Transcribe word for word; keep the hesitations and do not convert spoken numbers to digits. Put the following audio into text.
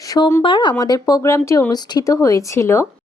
সোমবার আমাদের প্রোগ্রামটি অনুষ্ঠিত হয়েছিল।